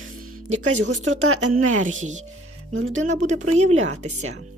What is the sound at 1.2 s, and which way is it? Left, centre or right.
Speech, right.